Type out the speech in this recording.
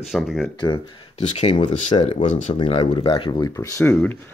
It's something that just came with a set. It wasn't something that I would have actively pursued.